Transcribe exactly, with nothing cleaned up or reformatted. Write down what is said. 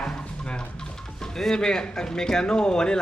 นะครับอันนี้จะเป็นอเมริกาโน่วานิล